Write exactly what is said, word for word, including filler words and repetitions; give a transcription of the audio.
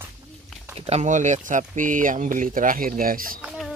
Kita mau lihat sapi yang beli terakhir, guys.